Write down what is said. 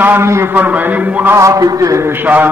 فرمائنی منافق نشانی۔